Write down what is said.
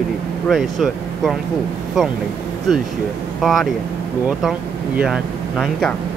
里、瑞穗、光复、凤林、自学、花莲、罗东、宜兰、南港。